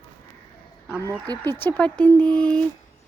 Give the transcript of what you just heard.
అమ్ముకి పిచ్చి పట్టింది.